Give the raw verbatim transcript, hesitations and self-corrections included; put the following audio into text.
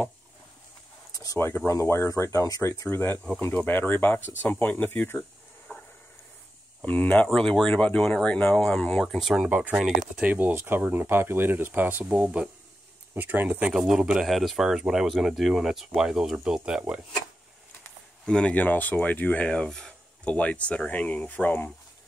So I could run the wires right down straight through that and hook them to a battery box at some point in the future. I'm not really worried about doing it right now. I'm more concerned about trying to get the table as covered and populated as possible, but I was trying to think a little bit ahead as far as what I was gonna do, and that's why those are built that way. And then again, also, I do have the lights that are hanging from